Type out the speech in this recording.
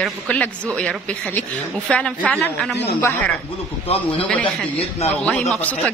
يا رب كلك ذوق، يا رب يخليك. وفعلا فعلا أنا منبهره. بولو قبطان، وهو ده هديتنا. والله مبسوطة.